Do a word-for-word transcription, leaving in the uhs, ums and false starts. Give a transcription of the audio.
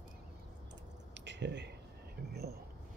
Okay, here we go.